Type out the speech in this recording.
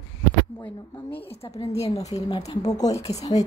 Bueno, mami está aprendiendo a filmar, tampoco es que sabe.